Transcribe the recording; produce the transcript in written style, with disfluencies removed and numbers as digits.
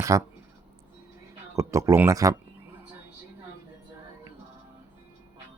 ครับ กดตกลงนะครับ